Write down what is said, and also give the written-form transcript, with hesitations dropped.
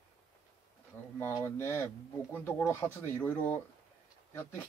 まあね、僕のところ初でいろいろやってき